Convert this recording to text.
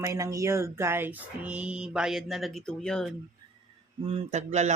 May nangyeg, guys. Ti bayadna dagitoyen. Taglala.